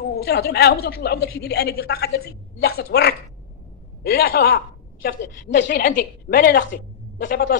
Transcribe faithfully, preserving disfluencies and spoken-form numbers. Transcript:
وتنهضروا معاهم وتنطلعوا داكشي ديالي أنا ديال الطاقة ديالتي. لا خصها تورك لاحوها، شافت الناس جايين عندي، مالي أنا أختي الناس عباد الله.